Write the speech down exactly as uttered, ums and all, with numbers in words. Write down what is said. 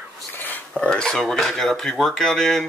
All right, so we're gonna get our pre-workout in.